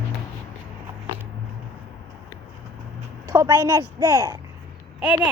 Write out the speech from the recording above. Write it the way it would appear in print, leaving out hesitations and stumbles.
Top Enes'te. Enes.